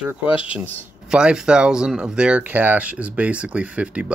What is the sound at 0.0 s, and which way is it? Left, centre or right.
Speech, centre.